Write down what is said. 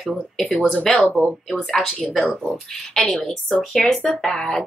If it was available. It was actually available. Anyway, so here's the bag.